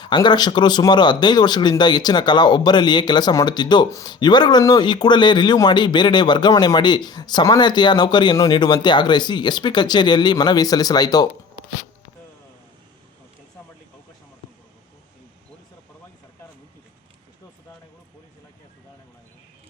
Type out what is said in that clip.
ಅಂಗರಕ್ಷಕರು ಸುಮಾರು 15 ವರ್ಷಗಳಿಂದ ಹೆಚ್ಚಿನ ಕಾಲ ಒಬ್ಬರಲ್ಲಿಯೇ ಕೆಲಸ ಮಾಡುತ್ತಿದ್ದು, ಇವರುಗಳನ್ನು ಈ ಕೂಡಲೇ ರಿಲೀವ್ ಮಾಡಿ ಬೇರೆಡೆ ವರ್ಗಾವಣೆ ಮಾಡಿ ಸಮಾನತೆಯ ನೌಕರಿಯನ್ನು ನೀಡುವಂತೆ ಆಗ್ರಹಿಸಿ ಎಸ್ಪಿ ಕಚೇರಿಯಲ್ಲಿ ಮನವಿ ಸಲ್ಲಿಸಲಾಯಿತು. ಕೆಲಸ ಮಾಡಲಿಕ್ಕೆ ಅವಕಾಶ ಮಾಡ್ಕೊಂಡು ಕೊಡಬೇಕು. ಈ ಪೊಲೀಸರ ಪರವಾಗಿ ಸರ್ಕಾರ ನಿಂತಿದೆ. ಎಷ್ಟೋ ಸುಧಾರಣೆಗಳು ಪೊಲೀಸ್ ಇಲಾಖೆಯ ಸುಧಾರಣೆಗಳಾಗಿದೆ.